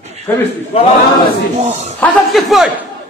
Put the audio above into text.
کٔمِس نِش؟ غلامس نِش۔ حسد کِتھ پٲٹھۍ؟